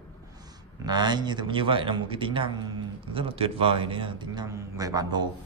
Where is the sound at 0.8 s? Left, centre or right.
Centre.